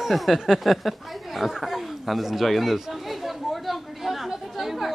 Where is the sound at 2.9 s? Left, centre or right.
Centre.